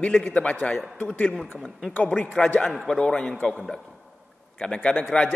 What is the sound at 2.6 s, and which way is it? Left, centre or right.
A man's voice, centre.